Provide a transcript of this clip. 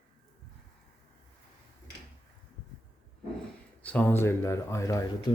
Sanuzelləri ayrı-ayrıdır.